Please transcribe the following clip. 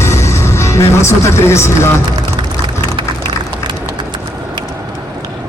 네, 박수 부탁드리겠습니다.